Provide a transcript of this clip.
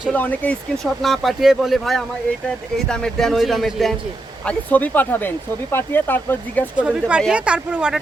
আসলে অনেকে স্ক্রিনশট না পাঠিয়ে বলে ভাই আমার এইটা এই দামের দেন, ওই দামের দেন। আগে ছবি পাঠাবেন, ছবি পাঠিয়ে তারপর জিজ্ঞেস করবেন যে ছবি পাঠিয়ে তারপরে অর্ডার।